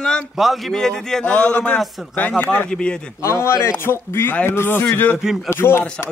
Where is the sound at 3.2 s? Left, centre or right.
Left.